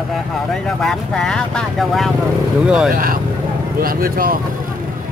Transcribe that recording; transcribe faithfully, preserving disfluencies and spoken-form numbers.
Ở đây là bán giá tại đầu ao rồi. Đúng rồi. Vừa bán vừa cho.